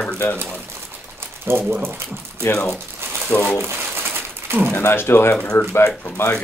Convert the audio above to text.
Never done one, Oh, well. you know, so, and I still haven't heard back from my